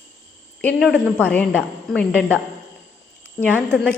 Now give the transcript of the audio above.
എന്നോടൊന്നും പറയണ്ട, മിണ്ടണ്ട. ഞാൻ തന്ന